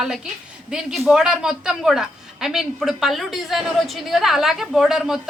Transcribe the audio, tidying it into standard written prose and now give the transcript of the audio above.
వాళ్ళకి. దీనికి బోర్డర్ మొత్తం కూడా, I mean ఇప్పుడు పళ్ళు డిజైనర్ వచ్చింది కదా, అలాగే బోర్డర్ మొత్తం.